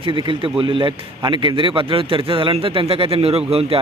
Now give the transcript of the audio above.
देखील ते बोललेले आहेत आणि केंद्रीय पातळीवर चर्चा झाल्यानंतर त्यांचा काय ते निरोप घेऊन ते.